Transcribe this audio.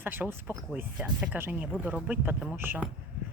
Саша, успокойся. А це каже, ні, буду робити, тому що.